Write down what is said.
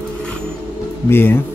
Bien.